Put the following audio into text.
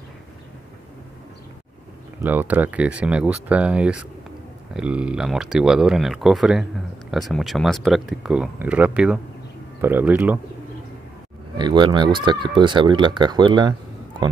La otra que sí me gusta es el amortiguador en el cofre, hace mucho más práctico y rápido para abrirlo. Igual me gusta que puedes abrir la cajuela con